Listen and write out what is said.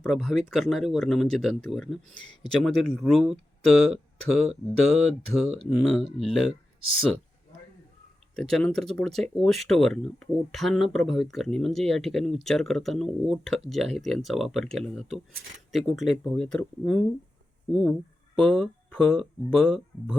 प्रभावित करणारे वर्ण म्हणजे दंत्यवर्ण. याच्यामध्ये ऋ, त, थ, द, ध, न, ल, स. त्याच्यानंतरचं पुढचं आहे ओष्ठवर्ण. ओठांना प्रभावित करणे म्हणजे या ठिकाणी उच्चार करताना ओठ जे आहेत यांचा वापर केला जातो. ते कुठले आहेत पाहूया. तर उ, उ, प, फ, ब, भ.